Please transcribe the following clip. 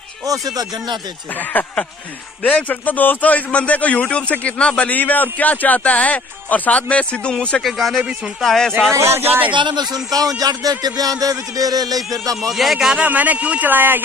वो सीधा जन्नत। देख सकते हो दोस्तों, इस बंदे को YouTube से कितना बिलीव है और क्या चाहता है, और साथ में सिद्धू मूसे के गाने भी सुनता है साथ में। ज्यादा गाने मैं सुनता हूँ, जट दे टिब्बियां दे विच डेरे लई फिरदा मौत। ये गाना मैंने क्यों चलाया?